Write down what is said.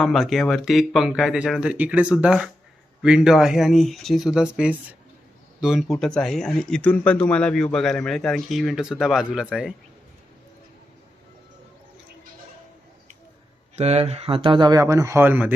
काम बाकी आहे. वरती एक पंखा आहे, त्याच्यानंतर इकडे सुद्धा विंडो आहे आणि हिची सुद्धा स्पेस 2 फूटच आहे. आणि इथून पण तुम्हाला व्ह्यू बघायला मिळेल, कारण की ही विंडो सुद्धा बाजूलाच आहे. तर आता जाऊया आपण हॉलमध्ये.